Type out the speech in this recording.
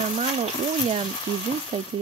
Malo ulja izdinstajte.